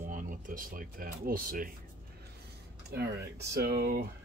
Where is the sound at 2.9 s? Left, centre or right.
Right.